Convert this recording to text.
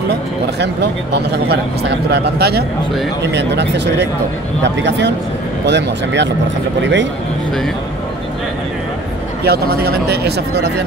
Por ejemplo, vamos a coger esta captura de pantalla y mediante un acceso directo de aplicación podemos enviarlo, por ejemplo, por eBay. Y automáticamente esa fotografía.